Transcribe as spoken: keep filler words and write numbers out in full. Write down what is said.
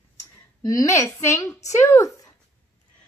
Missing tooth.